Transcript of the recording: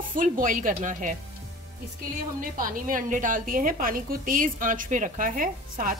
Full boil करना है। इसके लिए हमने पानी में अंडे डाल दिए हैं। पानी को तेज आंच पे रखा है। साथ